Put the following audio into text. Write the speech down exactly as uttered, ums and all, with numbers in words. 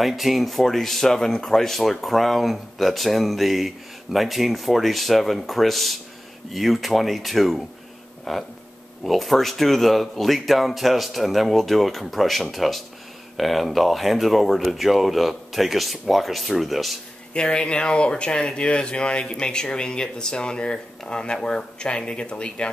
nineteen forty-seven Chrysler Crown that's in the nineteen forty-seven Chris U twenty-two. Uh, we'll first do the leak down test and then we'll do a compression test. And I'll hand it over to Joe to take us, walk us through this. Yeah, right now what we're trying to do is we want to make sure we can get the cylinder um, that we're trying to get the leak down.